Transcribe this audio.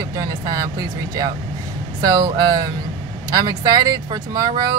During this time, please reach out. So I'm excited for tomorrow.